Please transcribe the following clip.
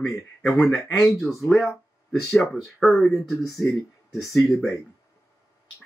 In. And when the angels left, the shepherds hurried into the city to see the baby.